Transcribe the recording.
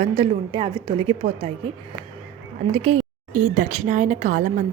ఇబ్బందులు ఉంటే అవి తొలగిపోతాయి. అందుకే ఈ దక్షిణాయన కాలం.